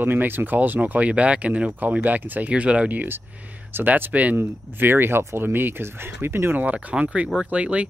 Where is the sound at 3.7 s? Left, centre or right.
Right.